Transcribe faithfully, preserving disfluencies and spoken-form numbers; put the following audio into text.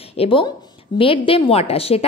এবং made them water, সেটা।